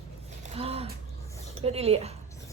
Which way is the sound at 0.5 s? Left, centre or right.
Centre.